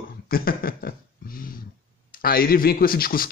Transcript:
Aí ele vem com esse discurso.